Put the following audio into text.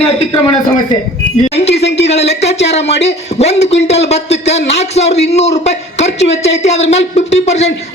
ಅತಿಕ್ರಮಣ ಸಮಸ್ಯೆ. ಈ ಅಂಕಿ ಸಂಖ್ಯೆಗಳ ಲೆಕ್ಕಾಚಾರ ಮಾಡಿ 1 ಕ್ವಿಂಟಲ್ ಭತ್ತಕ್ಕೆ 4200 ರೂಪಾಯಿ ಖರ್ಚು ವೆಚ್ಚ ಐತಿ. ಅದ್ರ ಮೇಲೆ 50%.